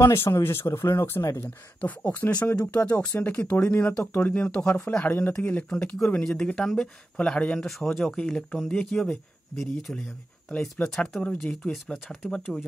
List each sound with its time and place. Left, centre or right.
0.0 s speech: left
1.8 s speech: left; by 10.0 s centre
10.5 s speech: centre